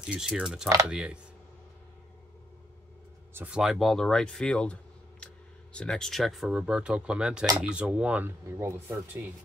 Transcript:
Matthews here in the top of the eighth. It's a fly ball to right field. It's the next check for Roberto Clemente. He's a 1. We roll a 13.